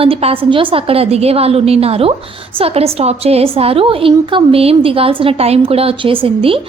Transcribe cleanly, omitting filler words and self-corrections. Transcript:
మంది ప్యాసింజర్స్ అక్కడ దిగే వాళ్ళు ఉన్నారు. సో అక్కడ స్టాప్ చేసేసారు. ఇంకా మేము దిగాల్సిన టైం కూడా వచ్చేసింది.